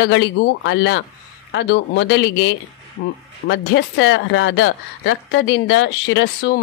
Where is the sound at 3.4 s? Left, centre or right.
Left.